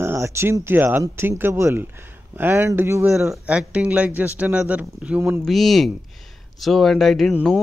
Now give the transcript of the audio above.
Achintya, unthinkable, and you were acting like just another human being. So, and I didn't know.